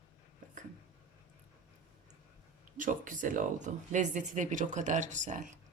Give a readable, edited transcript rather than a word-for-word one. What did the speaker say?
Bakın. Çok güzel oldu. Lezzeti de bir o kadar güzel.